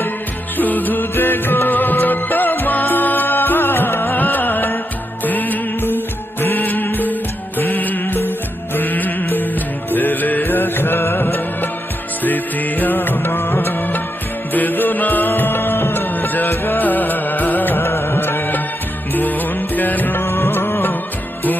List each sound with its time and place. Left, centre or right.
0.6 s music: left
12.2 s music: left
16.1 s music: left
17.8 s music: left
19.1 s music: left
20.2 s music: left